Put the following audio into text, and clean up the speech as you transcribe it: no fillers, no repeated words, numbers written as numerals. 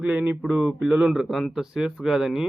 లేని ఇప్పుడు పిల్లలు ఉండరు, అంత సేఫ్ కాదని.